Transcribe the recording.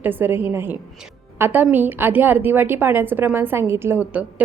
टसरही नाही. आता मी आधी अर्धी वाटी पाण्याचं प्रमाण सांगितलं होतं.